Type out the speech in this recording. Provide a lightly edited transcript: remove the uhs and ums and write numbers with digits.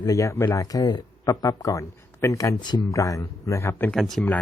ระยะเวลาแค่ปั๊บๆก่อน เป็นการชิมลางนะครับ เป็นการชิมลาง